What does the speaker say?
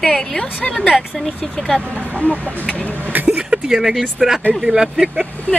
Τέλειος, αλλά εντάξει, δεν είχε και κάτι να φάμε, ακόμη καλύτερο. Κάτι για να γλιστράει δηλαδή. Ναι.